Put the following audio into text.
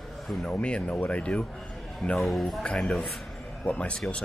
Who know me and know what I do, know kind of what my skill set.